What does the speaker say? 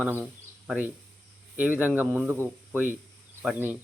మనము మరి ఏ విధంగా ముందుకు పోయి వాటిని.